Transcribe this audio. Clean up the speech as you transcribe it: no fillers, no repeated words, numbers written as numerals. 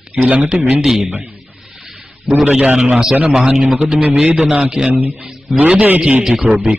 ඊළඟට විඳීම. බුදුරජාණන් වහන්සේ යන මහන්නේ මොකද මේ වේදනා කියන්නේ? වේදේති කෝ.